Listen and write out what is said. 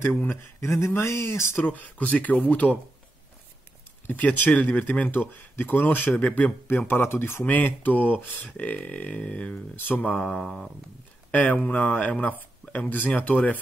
Un grande maestro, così che ho avuto il piacere e il divertimento di conoscere. Abbiamo parlato di fumetto, insomma è un disegnatore.